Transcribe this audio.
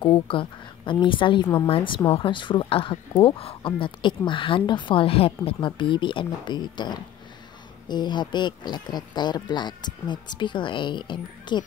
Koken. Want meestal heeft mijn man 's morgens vroeg al gekookt, omdat ik mijn handen vol heb met mijn baby en mijn peuter. Hier heb ik lekkere tijgerblad met spiegelei en kip.